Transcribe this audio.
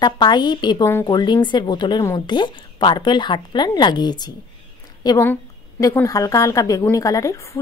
একটা পাইপ এবং কোল্ড ড্রিঙ্কসের বোতলের মধ্যে purple heart plant লাগিয়েছি এবং দেখুন হালকা হালকা বেগুনি কালারের ফুল।